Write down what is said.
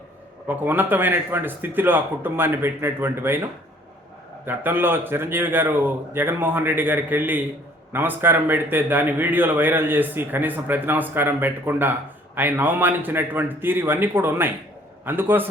ఒక ఉన్నతమైనటువంటి స్థితిలో ఆ కుటుంబాన్ని పెట్టినటువంటి వైనం. గతంలో చిరంజీవి గారు జగన్మోహన్ రెడ్డి గారికి వెళ్ళి నమస్కారం పెడితే దాని వీడియోలు వైరల్ చేసి కనీసం ప్రతి నమస్కారం పెట్టకుండా ఆయన అవమానించినటువంటి తీరు ఇవన్నీ కూడా ఉన్నాయి. అందుకోసం.